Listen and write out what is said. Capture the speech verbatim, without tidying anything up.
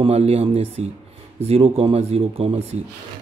मान लिया हमने c, zero comma zero comma c।